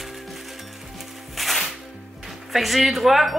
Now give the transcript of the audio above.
Fait que j'ai eu droit